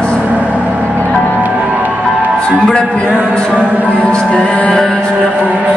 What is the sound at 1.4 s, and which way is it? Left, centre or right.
Music, right.